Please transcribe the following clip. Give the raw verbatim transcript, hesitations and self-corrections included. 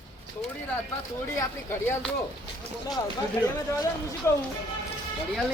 થોડી રાજભા, થોડી આપણી ઘડિયાળ જો. બોલો લાલભા, ઘડિયાળમાં જવા દો ને, હું શું કહું? ઘડિયાળ.